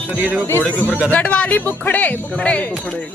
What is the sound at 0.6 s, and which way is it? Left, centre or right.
A man's voice, left.